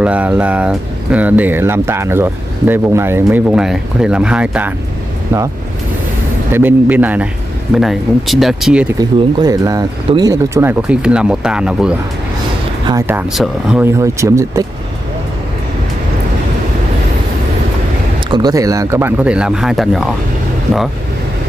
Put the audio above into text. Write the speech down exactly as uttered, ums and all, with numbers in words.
Là là để làm tàn rồi. Đây vùng này, mấy vùng này có thể làm hai tàn. Đó. Thế bên bên này này, bên này cũng đã chia thì cái hướng có thể là tôi nghĩ là cái chỗ này có khi làm một tàn là vừa, hai tàn sợ hơi hơi chiếm diện tích. Còn có thể là các bạn có thể làm hai tàn nhỏ. Đó.